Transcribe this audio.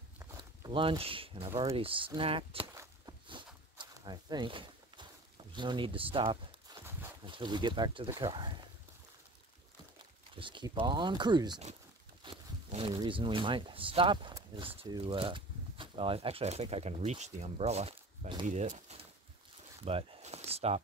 Lunch, and I've already snacked. I think there's no need to stop until we get back to the car. Just keep on cruising. Only reason we might stop is to, well, actually I think I can reach the umbrella if I need it, but stop.